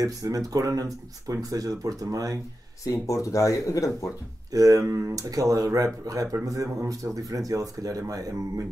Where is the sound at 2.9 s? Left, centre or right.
Left.